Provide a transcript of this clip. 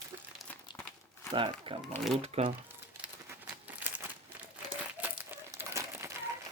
Taka malutka.